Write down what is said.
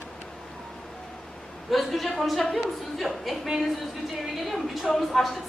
Özgürce konuşabiliyor musunuz? Yok. Ekmeğiniz özgürce eve geliyor mu? Birçoğumuz açlık.